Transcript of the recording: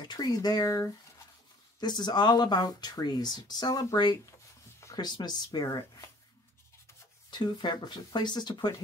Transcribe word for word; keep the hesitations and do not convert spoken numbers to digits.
A tree there. This is all about trees. Celebrate Christmas spirit. Two fabrics, places to put.